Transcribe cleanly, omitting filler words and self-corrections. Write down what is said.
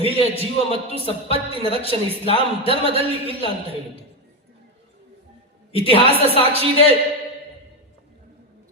ಮಹಿಳೆಯ ಜೀವ ಮತ್ತು ಸಂಪತ್ತಿನ ರಕ್ಷಣೆ ಇಸ್ಲಾಂ ಧರ್ಮದಲ್ಲಿ ಇಲ್ಲ ಅಂತ ಹೇಳುತ್ತೆ. ಇತಿಹಾಸ ಸಾಕ್ಷಿ ಇದೆ.